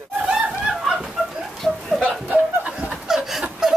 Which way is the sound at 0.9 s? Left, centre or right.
Centre.